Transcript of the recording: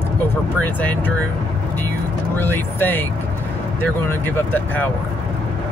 Over Prince Andrew? Do you really think they're going to give up that power?